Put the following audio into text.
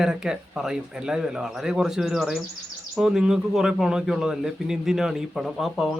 പേരൊക്കെ പറയും, എല്ലാവരും അല്ല, വളരെ കുറച്ച് പേര് പറയും, ഓ നിങ്ങൾക്ക് കുറേ പണമൊക്കെ ഉള്ളതല്ലേ, പിന്നെ എന്തിനാണ് ഈ പണം, ആ പാവങ്ങൾ.